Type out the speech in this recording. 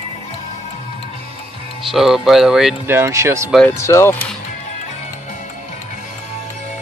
So by the way, downshifts by itself.